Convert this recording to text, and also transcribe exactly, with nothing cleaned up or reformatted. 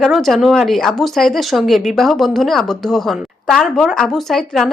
এগারো জানুয়ারি আবু সাইদের সঙ্গে বিবাহ বন্ধনে আবদ্ধ হন। তার বর আবু সাইদ রানা।